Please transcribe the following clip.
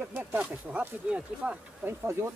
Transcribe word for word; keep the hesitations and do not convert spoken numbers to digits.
Como é que tá, pessoal? Rapidinho aqui pra, pra gente fazer outro.